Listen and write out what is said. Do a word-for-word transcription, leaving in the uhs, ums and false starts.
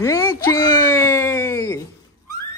Michi!